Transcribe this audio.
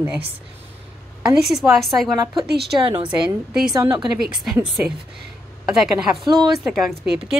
This. And this is why I say when I put these journals in, these are not going to be expensive. They're going to have flaws, they're going to be a beginner.